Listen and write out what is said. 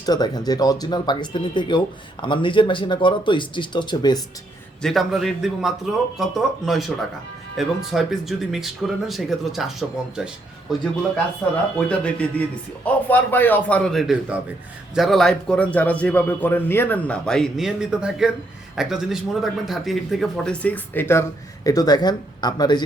দেখেন, যেটা অরিজিনাল পাকিস্তানি থেকেও আমার নিজের মেশিনে করা, তো স্টিচটা হচ্ছে বেস্ট। যেটা আমরা রেট দিব মাত্র কত? 900 টাকা। এবং 6 পিস যদি মিক্সড করে নেন সেক্ষেত্রে 450। ওই যেগুলো কাজ ছাড়া ওইটা রেটে দিয়ে দিছি। Offer by offer রেটে হতে হবে। যারা লাইভ করেন, যারা যেভাবে করেন, নিয়ে নেন না ভাই, নিয়ে নিতে থাকেন। একটা জিনিস মনে রাখবেন, 38 থেকে 46, এটার একটু দেখেন আপনার এই যে।